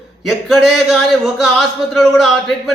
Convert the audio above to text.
ఎక్కడే కానీ ఒక ఆసుపత్రిలో కూడా ట్రీట్మెంట్.